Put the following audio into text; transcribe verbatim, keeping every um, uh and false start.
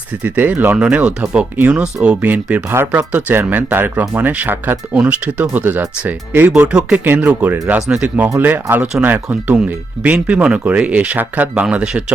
পরিস্থিতিতে লন্ডনে অধ্যাপক ইউনূস ও বিএনপির ভারপ্রাপ্ত চেয়ারম্যান তারেক রহমানের সাক্ষাৎ অনুষ্ঠিত হতে যাচ্ছে। এই বৈঠককে কেন্দ্র করে রাজনৈতিক মহলে আলোচনা এখন তুঙ্গে। বিএনপি মনে করে, এই সাক্ষাৎ বাংলাদেশের।